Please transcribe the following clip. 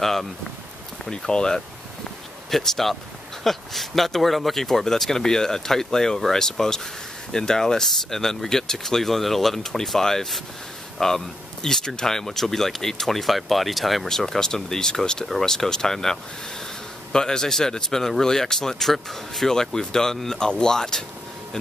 What do you call that? Pit stop. Not the word I'm looking for, but that's going to be a tight layover, I suppose, in Dallas. And then we get to Cleveland at 11:25 Eastern time, which will be like 8:25 body time. We're so accustomed to the East Coast or West Coast time now. But as I said, it's been a really excellent trip. I feel like we've done a lot in